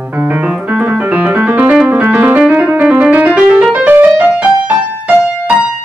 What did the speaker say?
(no speech)